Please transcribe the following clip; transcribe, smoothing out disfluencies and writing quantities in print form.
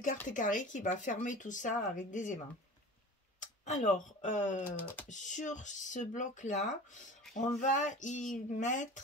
Carte carrée qui va fermer tout ça avec des aimants. Alors, sur ce bloc-là, on va y mettre.